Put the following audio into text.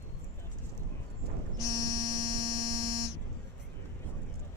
(no speech)